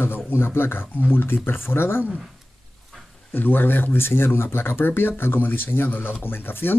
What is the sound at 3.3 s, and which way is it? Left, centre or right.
Speech, left.